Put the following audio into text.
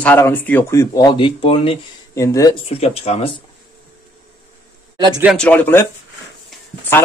Sarig'ini ustiga quyib oldik, polni endi surkab chiqamiz. Juda ham chiroyli qilib.